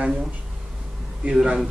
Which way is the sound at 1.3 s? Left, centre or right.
Centre.